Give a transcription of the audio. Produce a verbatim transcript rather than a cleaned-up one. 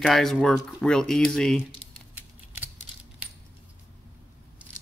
Guys work real easy.